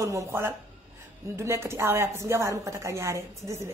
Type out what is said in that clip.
Moom xoolal, du nekkati aawa, parce que Ndiaye Fall mu ko takka ñaareel si décidé.